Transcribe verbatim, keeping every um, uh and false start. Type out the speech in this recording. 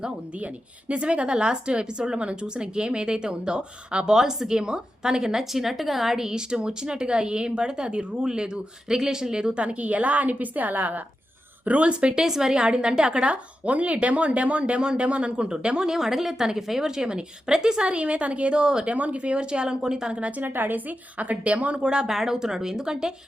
ఉంది అని. నిజమే కదా, లాస్ట్ ఎపిసోడ్లో మనం చూసిన గేమ్ ఏదైతే ఉందో ఆ బాల్స్ గేమ్, తనకి నచ్చినట్టుగా ఆడి ఇష్టం వచ్చినట్టుగా ఏం పడితే అది, రూల్ లేదు, రెగ్యులేషన్ లేదు, తనకి ఎలా అనిపిస్తే అలా రూల్స్ పెట్టేసి మరీ ఆడిందంటే అక్కడ only demon demon demon demon అనుకుంటూ, డెమోన్ ఏం అడగలేదు తనకి ఫేవర్ చేయమని. ప్రతిసారి ఈమె తనకి ఏదో డెమోన్కి ఫేవర్ చేయాలనుకుని తనకు నచ్చినట్టు ఆడేసి అక్కడ డెమోన్ కూడా బ్యాడ్ అవుతున్నాడు. ఎందుకంటే.